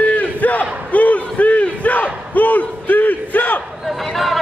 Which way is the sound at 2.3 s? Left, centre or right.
Left.